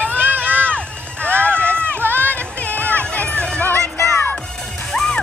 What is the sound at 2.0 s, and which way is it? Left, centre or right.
Run, right.